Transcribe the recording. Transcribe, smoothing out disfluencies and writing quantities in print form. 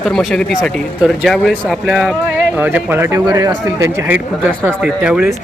तर मशागतीसाठी तर ज्यावेळेस आपल्या ज्या पळाटे वगैरे असतील त्यांची हाईट खूप जास्त असते, त्यावेळेस.